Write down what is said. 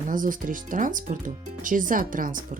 Назустріч транспорту чи за транспортом?